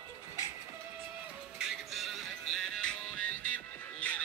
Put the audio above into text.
Take it to the left now and dip.